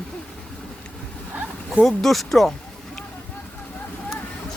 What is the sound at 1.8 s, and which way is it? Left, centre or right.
Speech, centre.